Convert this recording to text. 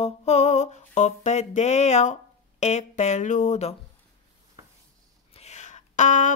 O, P, D, O, E peludo. A.